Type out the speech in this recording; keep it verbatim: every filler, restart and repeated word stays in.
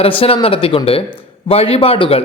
ദർശനം നടത്തിക്കൊണ്ട് വഴിപാടുകൾ.